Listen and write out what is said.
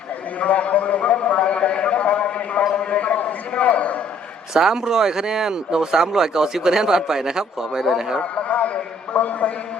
300 คะแนนโอ้390 คะแนนผ่านไปนะครับ ขอไปด้วยนะครับ ราคาเลยเบิ่งไป